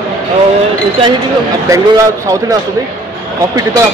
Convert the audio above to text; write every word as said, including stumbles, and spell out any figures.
ଆଉ ଏଇଟା ହିଁ ବେଙ୍ଗଲୋର ସାଉଥରେ ଆସୁନି କଫି ଟି ତ।